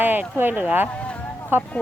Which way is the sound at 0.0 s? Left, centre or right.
Right.